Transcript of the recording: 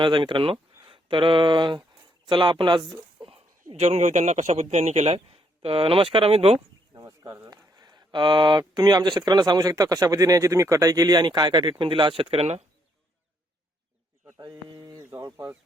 मित्रांनो, तर चला आपण आज विचारून घेऊ त्यांना कशा पद्धतीने त्यांनी केला आहे. तर नमस्कार अमित भाऊ. नमस्कार सर. तुम्ही आमच्या शेतकऱ्यांना सांगू शकता कशा पद्धतीने याची तुम्ही कटाई केली आणि काय काय ट्रीटमेंट दिला आज शेतकऱ्यांना? कटाई जवळपास.